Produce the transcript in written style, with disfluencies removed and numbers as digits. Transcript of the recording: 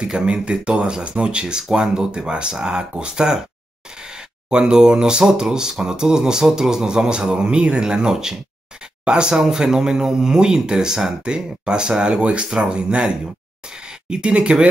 Prácticamente todas las noches cuando te vas a acostar. Cuando todos nosotros nos vamos a dormir en la noche, pasa un fenómeno muy interesante, pasa algo extraordinario y tiene que ver